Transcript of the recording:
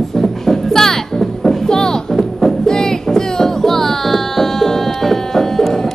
5, 4, 3, 2, 1.